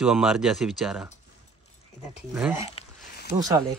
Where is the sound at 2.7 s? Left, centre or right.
Left.